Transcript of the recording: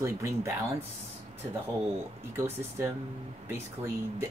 Bring balance to the whole ecosystem. Basically,